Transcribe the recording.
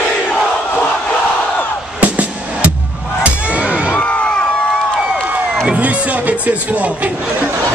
If we suck, it's his fault.